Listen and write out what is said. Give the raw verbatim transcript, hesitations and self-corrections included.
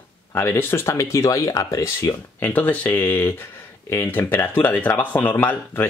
A ver, esto está metido ahí a presión. Entonces, eh, en temperatura de trabajo normal.